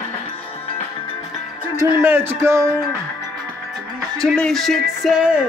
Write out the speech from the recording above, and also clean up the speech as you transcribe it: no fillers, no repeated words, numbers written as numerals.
Too magical to me, she'd say.